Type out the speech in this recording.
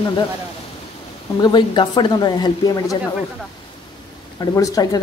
നമുക്ക് പോയി ഗഫ് എടുത്തോണ്ട് ഹെൽപ്പ് ചെയ്യാൻ വേണ്ടി ചേട്ടൻ. അടിപൊളി സ്ട്രൈക്കൊക്കെ.